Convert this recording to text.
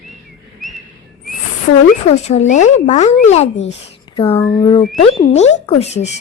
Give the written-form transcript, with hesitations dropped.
ফুল ফসলের বাংলাদেশ, রং রূপের নেই কোশিশ।